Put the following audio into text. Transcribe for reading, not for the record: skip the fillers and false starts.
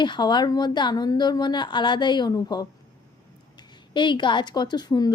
হাওয়ার মধ্যে আনন্দর মনে আলাদাই অনুভব। এই গাছ কত সুন্দর।